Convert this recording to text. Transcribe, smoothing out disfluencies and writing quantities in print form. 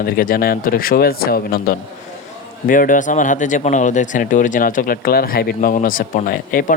আপনাদেরকে জানাই আন্তরিক শুভেচ্ছা অভিনন্দন। ভিউয়ার্স, আমার হাতে যে পোনাগুলো দেখছেন এটি original chocolate colour hybrid মাগুর মাছের পোনা। এই।